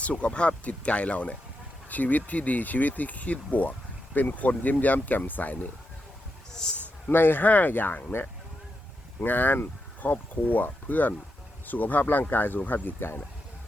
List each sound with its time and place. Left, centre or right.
0.0 s speech: left
6.5 s a man's voice: centre
7.1 s speech: left
9.2 s speech: left